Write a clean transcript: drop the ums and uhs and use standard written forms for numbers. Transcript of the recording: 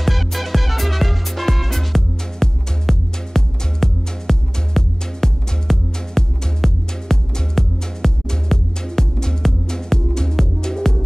(no speech)